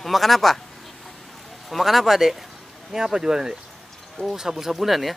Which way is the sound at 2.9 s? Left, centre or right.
Right.